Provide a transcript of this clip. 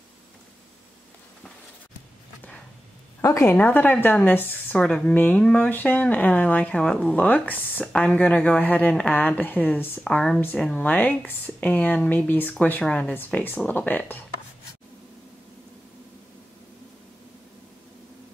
Okay, now that I've done this sort of main motion and I like how it looks, I'm going to go ahead and add his arms and legs and maybe squish around his face a little bit.